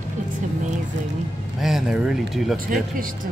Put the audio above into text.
It's amazing. Man, they really do look good. Turkish.